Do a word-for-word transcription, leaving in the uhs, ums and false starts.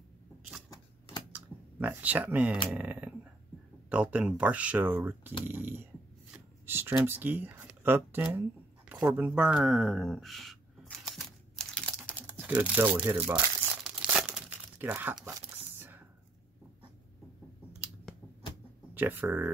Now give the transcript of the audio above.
Matt Chapman. Dalton Varsho, rookie. Stremski, Upton, Corbin Burnes. Let's get a double hitter box. Let's get a hot box. Jeffers.